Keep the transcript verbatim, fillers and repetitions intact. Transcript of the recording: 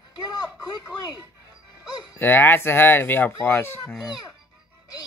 Get up quickly! It has to hurt to be a plus. Mm.